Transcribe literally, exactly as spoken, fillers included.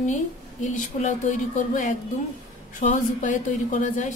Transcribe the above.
আমি ইলিশ পোলাও তৈরি করব, একদম সহজ উপায়ে তৈরি করা যায়।